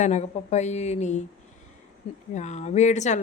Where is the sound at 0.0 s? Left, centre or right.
Left.